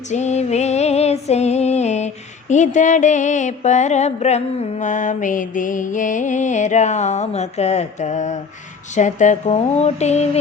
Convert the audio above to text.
వేసే ఇతడే పరబ్రహ్మమిదియే రామకథ శతకోటి.